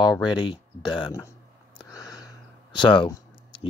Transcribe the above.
Already done. So,